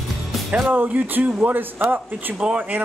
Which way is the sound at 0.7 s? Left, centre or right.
Right.